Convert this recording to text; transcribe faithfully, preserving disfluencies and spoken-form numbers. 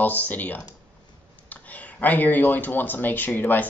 Cydia. Right here, you're going to want to make sure your device